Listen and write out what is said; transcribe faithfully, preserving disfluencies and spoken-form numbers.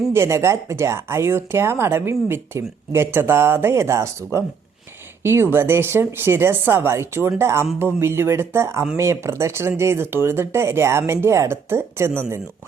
ജനകാത്മജ അയോധ്യാം അടവിം വിദ്ധിം ഗച്ഛതാത യഥാസുഖം. ഈ ഉപദേശം ശിരസ വഹിച്ചുകൊണ്ട് അമ്പും വില്ലുമെടുത്ത് അമ്മയെ പ്രദക്ഷിണം ചെയ്ത് തൊഴുതിട്ട് രാമന്റെ അടുത്ത് ചെന്നു നിന്നു.